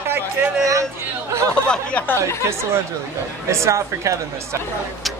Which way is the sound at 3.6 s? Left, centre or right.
Right.